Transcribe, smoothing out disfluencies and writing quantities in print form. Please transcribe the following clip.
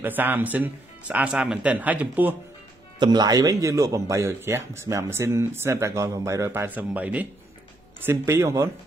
ដោយសារម៉ាស៊ីនស្អាតស្អាតមែនទែនហើយចំពោះតម្លៃវិញយើងលក់800ក្រាស់សម្រាប់ម៉ាស៊ីន Snapdragon 888នេះ SIM 2បងប្អូន។